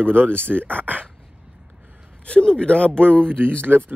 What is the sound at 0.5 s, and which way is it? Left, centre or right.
Speech, right.